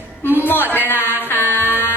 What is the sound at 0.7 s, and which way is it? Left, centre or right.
Music, left.